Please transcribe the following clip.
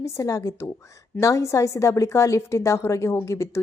ನಿರ್ಮಿಸಲಾಗಿತ್ತು. ನಾಯಿ ಸಾಯಿಸಿದ ಬಳಿಕ ಲಿಫ್ಟ್ನಿಂದ ಹೊರಗೆ ಹೋಗಿ ಬಿತ್ತು.